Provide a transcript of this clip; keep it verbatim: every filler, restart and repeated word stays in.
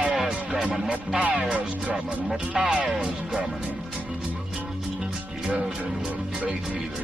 Power's coming, my power's coming, my power's coming. He goes into a faith healer.